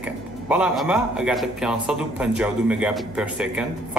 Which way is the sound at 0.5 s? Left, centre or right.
Centre.